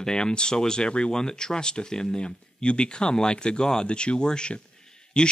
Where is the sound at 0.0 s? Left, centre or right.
Centre.